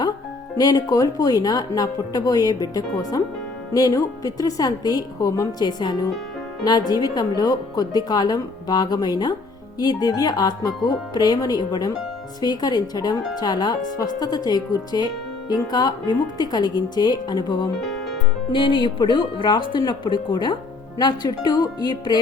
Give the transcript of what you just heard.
నేను కోల్పోయిన నా పుట్టబోయే బిడ్డ కోసం నేను పితృశాంతి హోమం చేశాను. నా జీవితంలో కొద్ది కాలం భాగమైన ఈ దివ్య ఆత్మకు ప్రేమను ఇవ్వడం, స్వీకరించడం చాలా స్వస్థత చేకూర్చే ఇంకా విముక్తి కలిగించే అనుభవం. నేను ఇప్పుడు వ్రాస్తున్నప్పుడు కూడా నా చుట్టూ ఈ ప్రేమ.